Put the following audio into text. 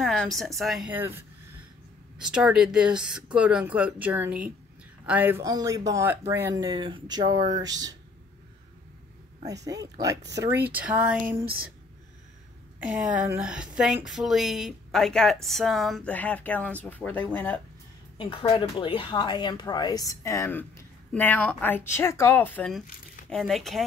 Time since I have started this quote-unquote journey, I've only bought brand new jars, I think like 3 times, and thankfully I got some, the half gallons, before they went up incredibly high in price. And now I check often, and they came.